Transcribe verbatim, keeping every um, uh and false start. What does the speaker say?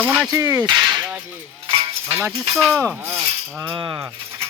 কেমন আছিস? ভালো আছিস তো? হ্যাঁ।